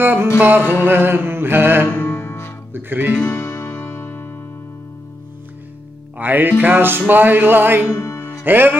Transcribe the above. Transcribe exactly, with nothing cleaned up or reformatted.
The marlin hen, the cree. I cast my line.